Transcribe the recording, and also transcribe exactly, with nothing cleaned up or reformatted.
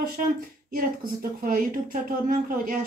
Iratkozzatok fel a YouTube csatornánkra, hogy